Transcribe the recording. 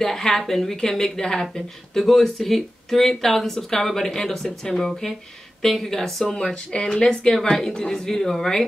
That happen. We can make that happen. The goal is to hit 3,000 subscribers by the end of September, okay? Thank you guys so much, and let's get right into this video, all right?